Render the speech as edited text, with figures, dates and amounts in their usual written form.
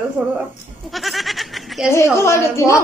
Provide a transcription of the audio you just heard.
थोड़ा कैसे खाऊं यार? बहुत।